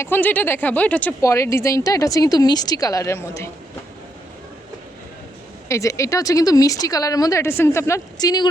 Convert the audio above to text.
এখন যেটা দেখাবো এটা হচ্ছে পরের ডিজাইনটা, এটা হচ্ছে কিন্তু মিষ্টি কালারের মধ্যে। এই যে এটা হচ্ছে কিন্তু মিষ্টি কালারের মধ্যে, এটা হচ্ছে কিন্তু আপনার চিনি।